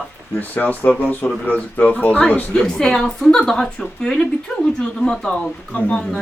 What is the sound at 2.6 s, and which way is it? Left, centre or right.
A woman's voice, centre.